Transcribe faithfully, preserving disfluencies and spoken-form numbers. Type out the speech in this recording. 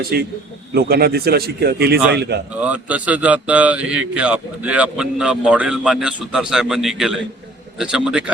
अशी लोकांना दिसेल अशी के- केली जाईल का? अ, तसंच आता हे की आप- जे आपण मॉडेल मान्य सुतार साहेबांनी केलंय, त्याच्यामध्ये.